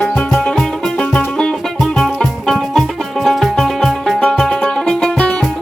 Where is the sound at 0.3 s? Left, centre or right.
Centre.